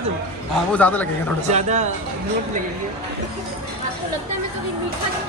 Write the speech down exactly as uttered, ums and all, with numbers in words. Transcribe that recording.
हाँ वो ज़्यादा लगेगा थोड़ा सा, ज़्यादा नोट लगेंगे। आपको लगता है मैं कभी मीठा नहीं?